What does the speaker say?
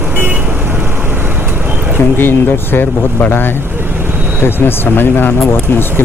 क्योंकि इंदौर शहर बहुत बड़ा है तो इसमें समझ में आना बहुत मुश्किल।